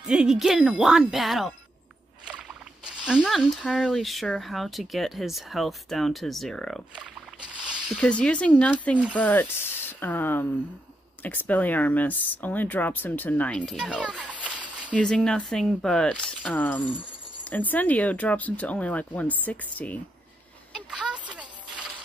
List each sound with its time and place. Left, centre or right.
0.0 s speech: centre
2.2 s rowboat: centre
3.1 s speech: centre
7.6 s zipper: centre
8.0 s speech: centre
20.7 s a sound: centre